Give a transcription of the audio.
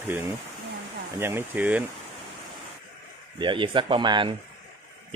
ถึง แม่นค่ะ มันยังไม่ชื้น เดี๋ยวอีกสักประมาณ